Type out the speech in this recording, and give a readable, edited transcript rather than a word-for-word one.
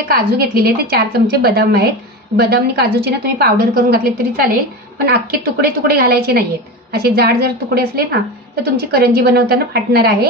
काजू घेतलेले ते 4 चमचे बदाम आहेत. बदाम आणि काजूची ना तुम्ही पावडर करून घातले तरी चालेल, पण अख्खे तुकडे तुकडे घालायचे नाहीयेत. असे जाड जर तुकडे असले ना तर तुमची करंजी बनवताना फाटणार आहे.